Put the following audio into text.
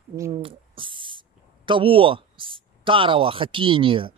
того старого хотения.